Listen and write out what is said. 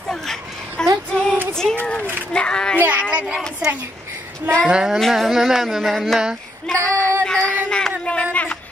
Ne, gledaj, nemoj sranje. Na, na, na, na, na, na, na. Na, na, na, na, na.